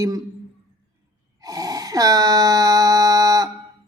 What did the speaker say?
হা।